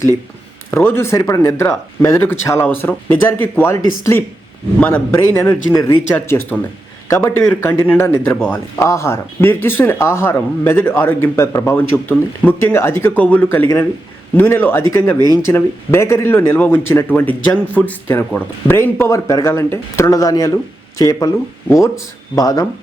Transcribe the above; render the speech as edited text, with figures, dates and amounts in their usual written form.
Sleep. రోజు సరిపడ నిద్ర మెదడుకు చాలా అవసరం. నిజానికి క్వాలిటీ స్లీప్ మన బ్రెయిన్ ఎనర్జీని రీఛార్జ్ చేస్తుంది. కాబట్టి మీరు కంటి నిండా నిద్రపోవాలి. ఆహారం. మీరు తీసుకునే ఆహారం మెదడు ఆరోగ్యంపై ప్రభావం చూపుతుంది. ముఖ్యంగా అధిక కొవ్వులు కలిగినవి, నూనెలో అధికంగా వేయించినవి, బేకరీలో నిల్వ ఉంచినటువంటి జంక్ ఫుడ్స్ తినకూడదు. బ్రెయిన్ పవర్ పెరగాలంటే తృణధాన్యాలు, చేపలు, ఓట్స్, బాదం.